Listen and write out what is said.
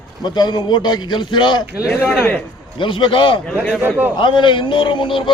ಮತ್ತೆ ಅದನ್ನು ಓಟ್ ಹಾಕಿ ಗೆಲ್ಸ್ತೀರಾ? ಗೆಲ್ಸ್ಬೇಕಾ? ಆಮೇಲೆ 200-300 ರೂಪಾಯಿ.